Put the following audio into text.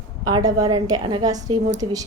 ఆడవారంటే అనగా స్త్రీమూర్తి.